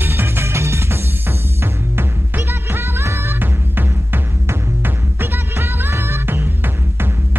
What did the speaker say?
(no speech)